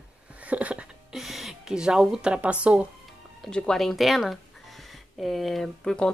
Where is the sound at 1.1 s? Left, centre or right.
Centre.